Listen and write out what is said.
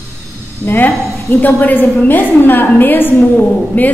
Né? Então, por exemplo, mesmo.